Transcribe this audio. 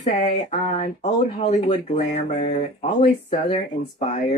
Say I'm old Hollywood glamour, always Southern inspired.